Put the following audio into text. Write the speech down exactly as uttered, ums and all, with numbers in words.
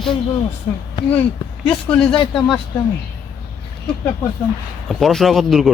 দশ বারো বছর ওই স্কুলে যাইতাম, আসতাম, টুকটাক করতাম। পড়াশোনা কত দূর?